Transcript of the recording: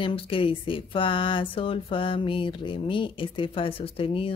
Tenemos que dice fa, sol, fa, mi, re, mi. Este fa sostenido.